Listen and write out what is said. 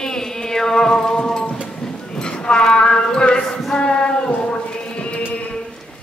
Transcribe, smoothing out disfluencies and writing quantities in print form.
Io, di fango e sputi.